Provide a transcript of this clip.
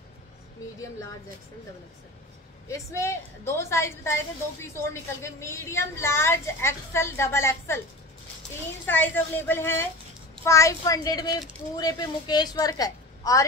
Medium, large, XL, double XL। इसमें दो size बताए थे, दो पीस और निकल गए। Medium, large, XL, double XL, तीन साइज अवेलेबल है। 500 में पूरे पे मुकेश वर्क है। और।